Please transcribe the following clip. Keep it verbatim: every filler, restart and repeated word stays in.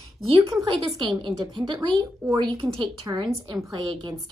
You can play this game independently, or you can take turns and play against